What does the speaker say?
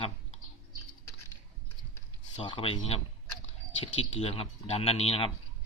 ครับ สอดเข้าไปอย่างนี้ครับ เช็ดขี้เกลือครับ ดันด้านนี้นะครับ